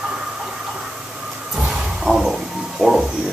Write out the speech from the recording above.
I don't know if we can portal here.